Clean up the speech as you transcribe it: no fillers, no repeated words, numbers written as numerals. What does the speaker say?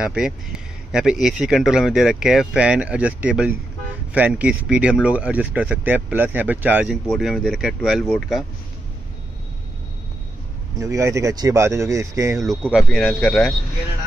यहाँ पे AC control हमें दे रखे है, fan adjustable, fan की स्पीड हम लोग एडजस्ट कर सकते हैं। प्लस यहाँ पे चार्जिंग पोर्ट भी हमें दे रखा है 12 वोल्ट का, जो कि गाइस एक अच्छी बात है, जो कि इसके लुक को काफ़ी एनहांस कर रहा है।